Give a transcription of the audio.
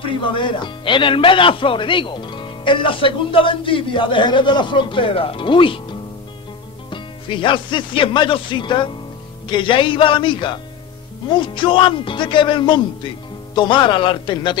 Primavera. En el mes de las flores, digo. En la segunda vendimia de Jerez de la Frontera. Uy. Fijarse si es mayorcita, que ya iba la amiga, mucho antes que Belmonte tomara la alternativa.